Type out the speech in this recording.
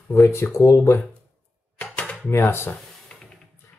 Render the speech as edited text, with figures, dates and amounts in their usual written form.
в эти колбы мясо.